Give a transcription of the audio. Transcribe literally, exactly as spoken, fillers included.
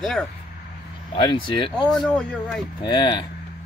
There. I didn't see it. Oh, no, you're right. Yeah.